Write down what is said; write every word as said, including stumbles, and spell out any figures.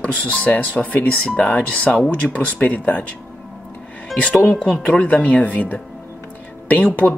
Para o sucesso, a felicidade, saúde e prosperidade. Estou no controle da minha vida. Tenho o poder.